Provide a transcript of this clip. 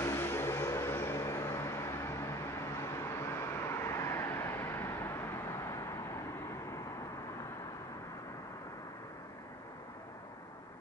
(no speech)